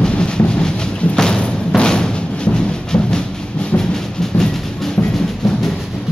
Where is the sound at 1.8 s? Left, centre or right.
Centre.